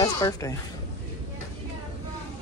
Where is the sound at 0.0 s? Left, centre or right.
Centre.